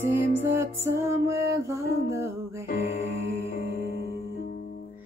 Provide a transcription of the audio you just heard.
Seems that somewhere along the way.